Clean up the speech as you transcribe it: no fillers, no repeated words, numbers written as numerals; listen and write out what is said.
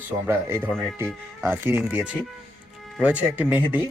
So আমরা এই ধরনের একটি কিরিং দিয়েছি। রয়েছে একটি মেহেদি।